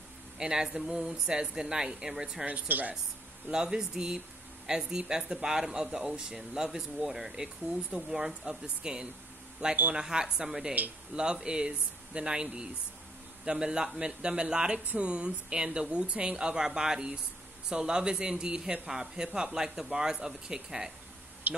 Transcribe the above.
And as the moon says goodnight and returns to rest. Love is deep, as deep as the bottom of the ocean. Love is water. It cools the warmth of the skin, like on a hot summer day. Love is the 90s. The melodic tunes and the Wu-Tang of our bodies. So love is indeed hip-hop. Hip-hop like the bars of a Kit Kat. No.